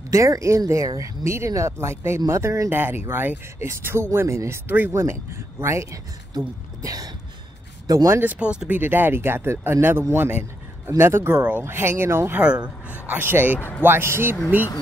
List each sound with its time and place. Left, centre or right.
0.1 s speech: right
2.7 s speech: right
4.6 s speech: right
4.9 s speech: right
6.3 s speech: right
7.8 s a sound: right
8.2 s speech: centre
8.7 s speech: right
11.3 s speech: centre
11.6 s speech: right
12.4 s speech: centre
13.1 s speech: right